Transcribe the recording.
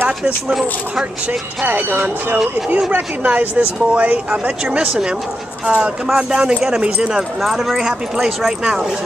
Got this little heart-shaped tag on, so if you recognize this boy, I bet you're missing him. Come on down and get him. He's in a not a very happy place right now. There's